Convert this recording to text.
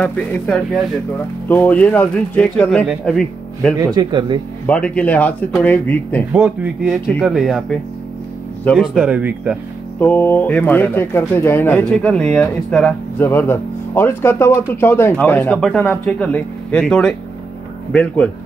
यहाँ पे इस साइड पे आ जाए थोड़ा। तो ये नाज़रीन चेक कर लें अभी, बिल्कुल चेक कर ले, बॉडी के लिहाज से थोड़े वीक थे, बहुत वीक। ये चेक कर ले यहाँ पे इस तरह वीक था। तो ये चेक करते जाए ना, ये चेक कर ले इस तरह जबरदस्त। और इसका तवा तो 14 इंच का है। इसका बटन आप चेक कर ले, ये थोड़े बिल्कुल।